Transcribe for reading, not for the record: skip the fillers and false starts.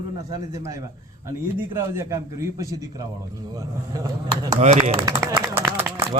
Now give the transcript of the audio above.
ગુરુના સાનિધ્યમાં આવ્યા અને એ દીકરાઓ જે કામ કર્યું એ પછી દીકરા વાળો. અરે.